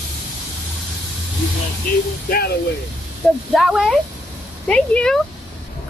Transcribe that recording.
They went that way. That way? Thank you.